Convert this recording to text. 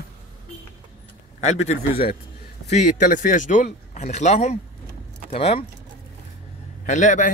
علبة الفيوزات في الثلاث فيش دول هنخلعهم. تمام. هنلاقي بقى.